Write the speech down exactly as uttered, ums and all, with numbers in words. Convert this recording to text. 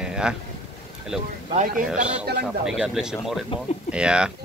Ah. Hello. Internet ka lang daw. May God bless you more and more. Yeah.